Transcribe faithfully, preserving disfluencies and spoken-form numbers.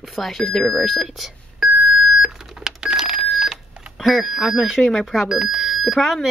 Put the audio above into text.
Flashes the reverse lights. Here, I'm gonna show you my problem. The problem